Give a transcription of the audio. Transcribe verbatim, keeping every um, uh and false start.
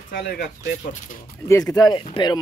Quetzales gasté por todo. diez quetzales, pero...